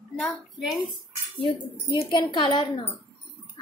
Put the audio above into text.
Now friends, you can color now.